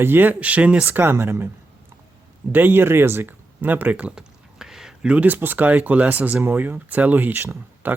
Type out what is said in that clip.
Є шини з камерами, де є ризик. Наприклад, люди спускають колеса зимою, це логічно. Так.